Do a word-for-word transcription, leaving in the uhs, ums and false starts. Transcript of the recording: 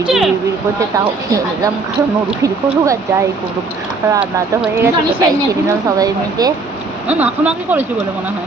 বিড়বিড় করছে, তাও খেয়ে নিলাম, কারণ উড়বিড় করুক আর যাই করুক, রান্না তো হয়ে গেছে, তো তাই খেয়ে নিলাম সবাই মিলে। মাখামাখি করেছি বলে মনে হয়।